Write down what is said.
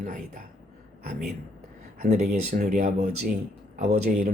아멘. 하늘에 계신 우리 아버지, 아버지의 이름.